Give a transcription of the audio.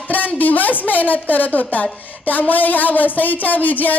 रात्रंदिवस मेहनत करत होतात. त्यामुळे ह्या वसईच्या विजया.